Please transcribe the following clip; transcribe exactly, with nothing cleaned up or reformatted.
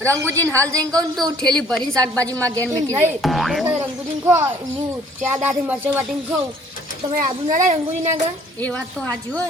રંગુજીને હાલ જઈને કહું ને તો ઠેલી ભરીને શાકભાજી માં ઘેર મૂકી. નહીં, પણ તમે રંગુજીને કહો, હું ચાર દાંતે મરચાં વાટીને ખાઉં, તમે આબુ ના લે રંગુજી ના ઘર. એ વાત તો સાચી હો.